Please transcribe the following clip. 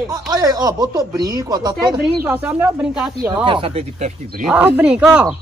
Olha aí, ó, botou brinco, ó, tá todo... Brinco, ó, só meu brinco aqui, ó. Eu quero saber de peste de brinco. Ó, o brinco, ó.